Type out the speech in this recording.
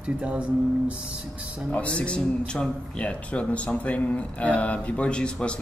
2,600. Oh, 16, 200, yeah, 2,000 something. Yeah. BBOG's was